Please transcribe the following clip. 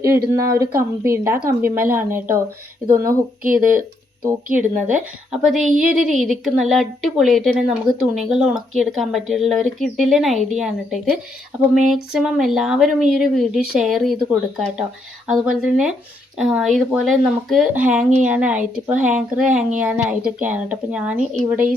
ഇടുന്ന ഒരു കമ്പിയുണ്ട്, ആ കമ്പിമേലാണ് കേട്ടോ ഇതൊന്ന് ഹുക്ക് ചെയ്ത് തൂക്കിയിടുന്നത്. അപ്പോൾ അത് ഈ ഒരു രീതിക്ക് നല്ല അടിപൊളിയായിട്ട് തന്നെ നമുക്ക് തുണികൾ ഉണക്കിയെടുക്കാൻ പറ്റിയിട്ടുള്ള ഒരു കിടിലൻ ഐഡിയ ആണ് കേട്ടോ ഇത്. അപ്പോൾ മാക്സിമം എല്ലാവരും ഈ ഒരു വീഡിയോ ഷെയർ ചെയ്ത് കൊടുക്കുക കേട്ടോ. അതുപോലെ തന്നെ ഇതുപോലെ നമുക്ക് ഹാങ് ചെയ്യാനായിട്ട് ഇപ്പോൾ ഹാങ്കർ ഹാങ് ചെയ്യാനായിട്ടൊക്കെയാണ് കേട്ടോ. അപ്പോൾ ഞാൻ ഇവിടെ ഈ